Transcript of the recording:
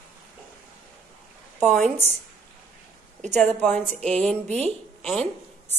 Points, which are the points A and B and